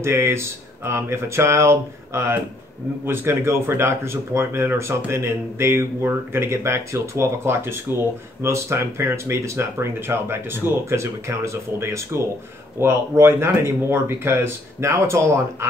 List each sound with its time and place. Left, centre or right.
0.0 s speech: right